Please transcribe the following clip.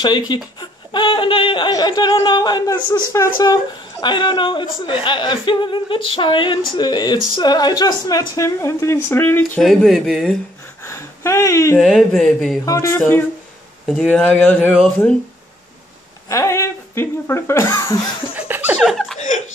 Shaky. And I don't know, and this is felt so, I don't know, I feel a little bit shy, and I just met him and he's really cute. Hey, baby. Hey. Hey, baby. How do you feel? Do you hang out here often? I've been here for the first...